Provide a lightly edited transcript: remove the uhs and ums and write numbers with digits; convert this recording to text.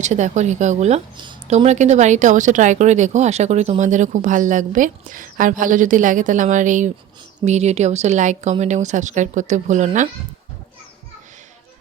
দেখো ঠেকুয়াগুলো। তোমরা কিন্তু বাড়িতে অবশ্যই ট্রাই করে দেখো, আশা করি তোমাদেরও খুব ভালো লাগবে। আর ভালো যদি লাগে তাহলে আমার এই ভিডিওটি অবশ্যই লাইক, কমেন্ট এবং সাবস্ক্রাইব করতে ভুলো না।